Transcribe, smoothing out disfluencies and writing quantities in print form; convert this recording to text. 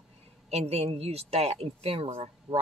And then used that ephemera.